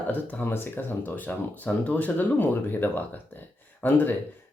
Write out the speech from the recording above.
ಅದು ತಾಮಸಿಕ ಸಂತೋಷ. ಸಂತೋಷದಲ್ಲೂ ಮೂರು ಭೇದವಾಗತ್ತೆ. ಅಂದರೆ.